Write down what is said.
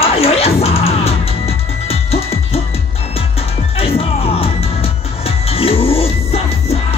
よやさ。えいさ。よささ。